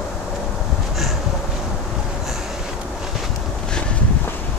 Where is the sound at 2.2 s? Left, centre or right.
Centre.